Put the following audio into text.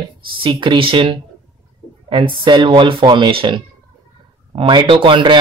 secretion and cell wall formation. Mitochondria.